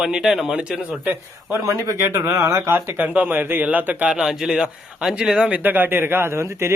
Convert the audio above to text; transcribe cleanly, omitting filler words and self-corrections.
பண்ணிட்டேன், என்ன மன்னிச்சுன்னு சொல்லிட்டு ஒரு மன்னிப்பு கேட்டுருவாரு. ஆனா கார்த்திக் கன்ஃபார்ம் ஆயிருது, எல்லாத்துக்கும் காரணம் அஞ்சலி தான். அஞ்சலி தான் வித்தை காட்டியிருக்கா. அது வந்து தெரிய.